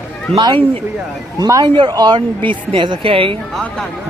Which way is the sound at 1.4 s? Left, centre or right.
Right.